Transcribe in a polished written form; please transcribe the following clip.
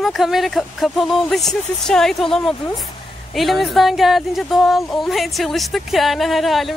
Ama kamera kapalı olduğu için siz şahit olamadınız. Elimizden geldiğince doğal olmaya çalıştık yani her halimiz.